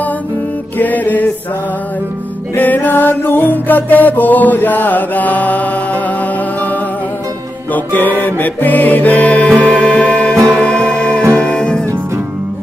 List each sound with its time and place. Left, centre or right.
0.7 s music: left
2.5 s music: left